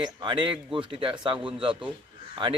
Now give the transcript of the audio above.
अनेक गोष्टी त्या सांगून जातो आणि.